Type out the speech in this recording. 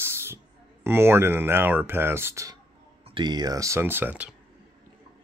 More than an hour past the sunset.